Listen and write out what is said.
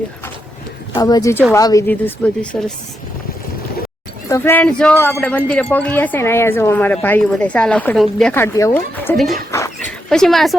આ બાજુ જો વાવી દીધું છે બધું સરસ. તો ફ્રેન્ડ, જો આપણે મંદિરે પહોંચી ગયા છે ને, અહીંયા જો અમારા ભાઈઓ બધા. ચાલો, હું દેખાડતી આવું જરીક, પછી મારા.